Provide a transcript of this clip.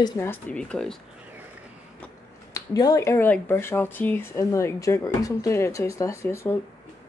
It's nasty because y'all like ever like brush y'all teeth and like drink or eat something and it tastes nasty as fuck.